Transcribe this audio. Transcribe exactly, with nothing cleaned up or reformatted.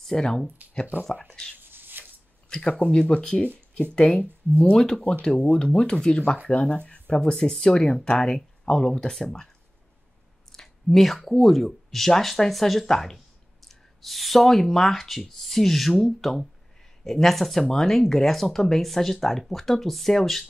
Serão reprovadas. Fica comigo aqui que tem muito conteúdo, muito vídeo bacana para vocês se orientarem ao longo da semana. Mercúrio já está em Sagitário. Sol e Marte se juntam nessa semana, ingressam também em Sagitário. Portanto, o céu está